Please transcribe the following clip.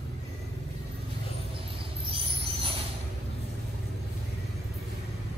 (no speech)